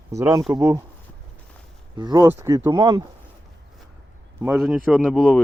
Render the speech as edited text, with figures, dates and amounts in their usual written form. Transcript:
Зранку був жорсткий туман, майже нічого не було видно.